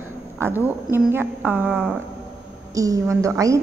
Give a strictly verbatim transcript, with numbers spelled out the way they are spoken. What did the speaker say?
ಅದು ನಿಮಗೆ ಈ ಒಂದು ಐದು.